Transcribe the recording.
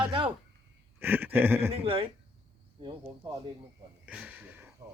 เจ้า นิ่งเลย เดี๋ยวผมท่อเร่งมันก่อนผมเปลี่ยนท่อ